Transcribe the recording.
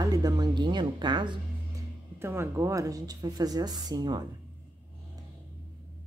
Da manguinha, no caso. Então, agora, a gente vai fazer assim, olha.